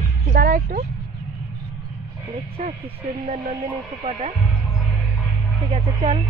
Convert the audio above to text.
দাঁড়া একটু, দেখছো কি সুন্দর নন্দিনীর খোপাটা। ঠিক আছে চল।